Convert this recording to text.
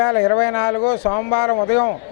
2024 సోమవారం ఉదయం.